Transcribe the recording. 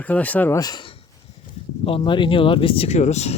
Arkadaşlar var. Onlar iniyorlar, biz çıkıyoruz.